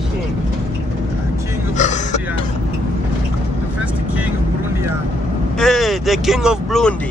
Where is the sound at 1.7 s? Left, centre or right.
Centre.